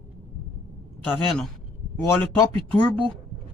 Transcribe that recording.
Tá vendo? O óleo Top Turbo.